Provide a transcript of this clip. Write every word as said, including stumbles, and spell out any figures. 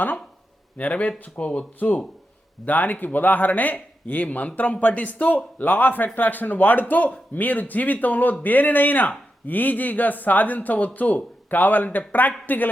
మనం నెరవేర్చుకోవచ్చు. దానికి ఉదాహరణే ఈ మంత్రం పఠిస్తూ, law of attraction వాడుతూ మీరు జీవితంలో దేనినైనా ఈజీగా సాధించవచ్చు. కావాలంటే ప్రాక్టికల్.